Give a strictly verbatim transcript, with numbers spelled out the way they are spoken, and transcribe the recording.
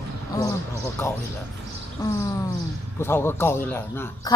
เราก็เก่าอยู่แล้ว อืม ผู้เฒ่าก็เก่าอยู่แล้วนะ